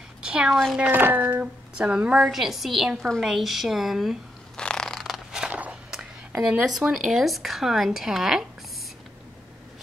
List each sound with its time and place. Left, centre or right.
0.2 s a woman's voice: centre
0.9 s a woman's voice: right; by 4.2 s centre
4.6 s a sound: centre
5.5 s walk: centre
6.4 s a woman's voice: centre